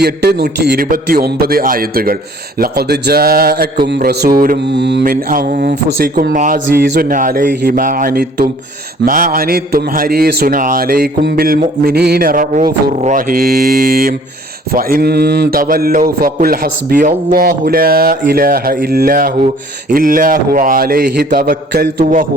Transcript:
129 ആയത്തുകൾ. ലഖദ് ജാഅക്കും റസൂലും മിൻ അൻഫുസികും അസീസുൻ അലൈഹി മാ അനിത്തും ഹരീസുൻ അലൈക്കും ബിൽ മുഅ്മിനീന റഊഫുർ റഹീം. ഫഇൻ തവല്ലൗ ഫഖുൽ ഹസ്ബിയല്ലാഹു ലാ ഇലാഹ ഇല്ലാഹു അലൈഹി തവക്കൽതു.